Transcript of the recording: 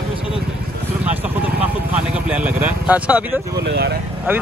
सिर्फ नाश्ता खुद अपना खुद खाने का प्लान लग रहा है। अच्छा, अभी तक वो लगा रहा है। अभी।